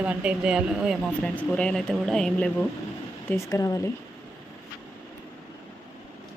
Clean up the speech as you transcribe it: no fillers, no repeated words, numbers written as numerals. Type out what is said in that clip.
వంట ఏం చేయాలో ఏమో ఫ్రెండ్స్, కూరగాయలు అయితే కూడా ఏం లేవు, తీసుకురావాలి.